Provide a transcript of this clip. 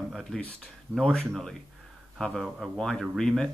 at least notionally, have a wider remit.